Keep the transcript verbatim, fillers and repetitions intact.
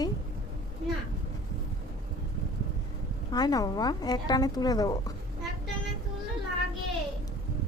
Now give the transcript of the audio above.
না। আয় না বাবা, এক টানে তুলে দেবো। এক টানে তুললে লাগে।